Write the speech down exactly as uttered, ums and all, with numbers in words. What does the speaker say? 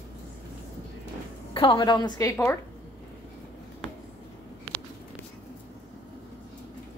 Comet on the skateboard.